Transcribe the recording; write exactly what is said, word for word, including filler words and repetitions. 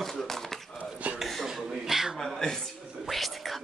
Where's the cup?